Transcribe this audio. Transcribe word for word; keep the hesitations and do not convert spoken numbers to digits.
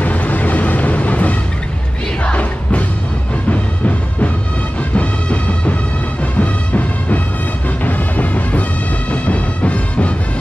(no speech)